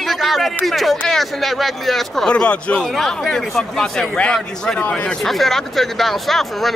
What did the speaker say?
Nigga, I will beat your ass in that raggedy ass car. What about June? I don't give a fuck about that raggedy shit. I said I could take it down south and run it.